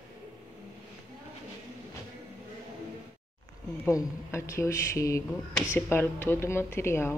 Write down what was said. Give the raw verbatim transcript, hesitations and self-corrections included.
Bom, aqui eu chego e separo todo o material.